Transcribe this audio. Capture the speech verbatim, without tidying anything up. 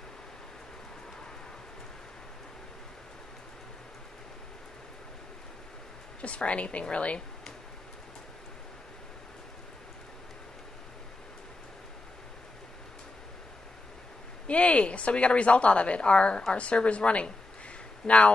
Just for anything, really. Yay! So we got a result out of it. Our, our server's running. Now,